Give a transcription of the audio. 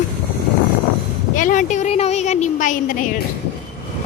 ಎಲ್ಲಿ ಹೊಂಟಿವ್ರಿ ನಾವು ಈಗ? ನಿಮ್ಮ ಬಾಯಿಂದನೇ ಹೇಳ್ರಿ.